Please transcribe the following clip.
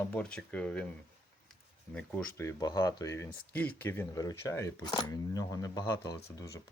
Наборчик, він не коштує багато, і він скільки він виручає потім, він в нього небагато, але це дуже.